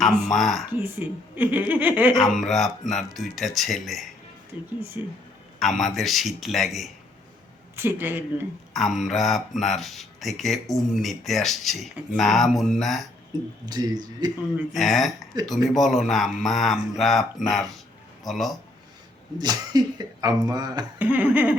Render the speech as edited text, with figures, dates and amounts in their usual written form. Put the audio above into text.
আম্মা, কিসে? আমরা আপনার দুইটা ছেলে। তো কিসে? আমাদের শীত লাগে। ঠিক লাগে না। আমরা আপনার থেকে উম নিতে আসছি না মুন্না? জি জি। উন্নতি। হ্যাঁ, তুমি বলো না আম্মা, আমরা আপনার, বলো। জি আম্মা।